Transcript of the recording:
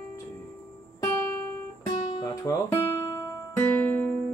2, bar 12.